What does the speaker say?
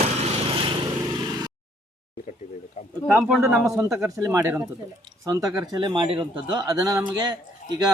ಕಟ್ಟಿದೆ ಇದು compound? Compound ನಮ್ಮ ಸ್ವಂತ ಖರ್ಚಲ್ಲಿ ಮಾಡಿರುವಂಥದ್ದು, ಸ್ವಂತ ಖರ್ಚಲ್ಲೇ ಮಾಡಿರುವಂಥದ್ದು. ಅದನ್ನು ನಮಗೆ ಈಗ.